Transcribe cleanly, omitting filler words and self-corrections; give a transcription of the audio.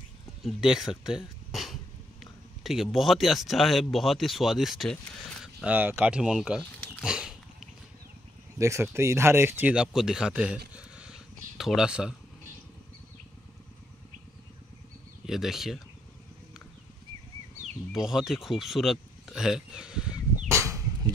देख सकते हैं, ठीक है। बहुत ही अच्छा है, बहुत ही स्वादिष्ट है काटीमोन का, देख सकते हैं। इधर एक चीज़ आपको दिखाते हैं थोड़ा सा, ये देखिए बहुत ही खूबसूरत है।